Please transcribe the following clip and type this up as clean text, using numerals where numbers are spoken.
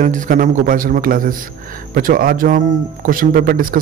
जिसका नाम गोपाल शर्मा क्लासेस। बच्चों, आज जो हम question paper discuss